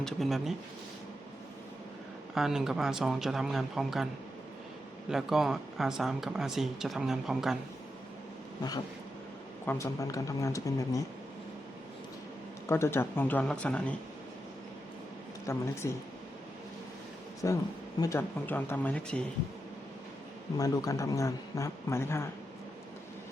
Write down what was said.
จะเป็นแบบนี้ R1 กับ R2 จะทำงานพร้อมกัน แล้วก็ R3 กับ R4 จะทำงานพร้อมกันนะครับ ความสัมพันธ์การทำงานจะเป็นแบบนี้ ก็จะจัดวงจรลักษณะนี้ ตามหมายเลข4ซึ่งเมื่อจัดวงจรตามหมายเลข4มาดูการทำงานนะครับ หมายเลข5